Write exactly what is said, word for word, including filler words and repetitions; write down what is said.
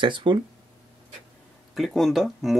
Successful. Click on the more.